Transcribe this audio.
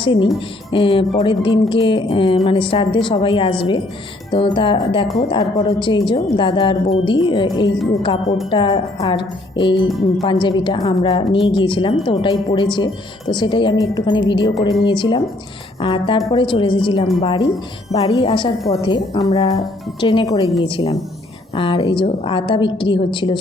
আসেনি, পরের দিনকে মানে শ্রাদ্ধে সবাই আসবে। তো তা দেখো, তারপর হচ্ছে এই যে দাদা আর বৌদি এই কাপড়টা আর এই পাঞ্জাবিটা আমরা নিয়ে গিয়েছিলাম, তো ওটাই পরেছে, তো সেটাই আমি একটুখানি ভিডিও করে নিয়েছিলাম। আর তারপরে চলে এসেছিলাম বাড়ি। বাড়ি আসার পথে আমরা ট্রেনে করে গিয়েছিলাম। আর এই যে আতা বিক্রি হচ্ছিল।